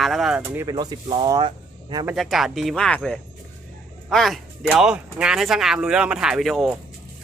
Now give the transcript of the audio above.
แล้วก็ตรงนี้เป็นรถ10 ล้อนะฮะบรรยากาศดีมากเลย อ่ะเดี๋ยวงานให้ช่างอาร์มลุยแล้วเรามาถ่ายวิดีโอ